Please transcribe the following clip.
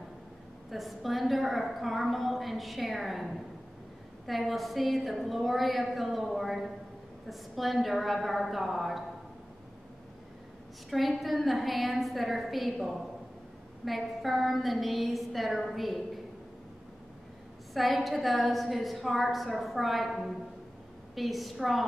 the splendor of Carmel and Sharon. They will see the glory of the Lord, the splendor of our God. Strengthen the hands that are feeble. Make firm the knees that are weak. Say to those whose hearts are frightened, be strong.